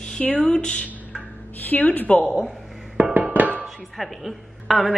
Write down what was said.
Huge, huge bowl. She's heavy. And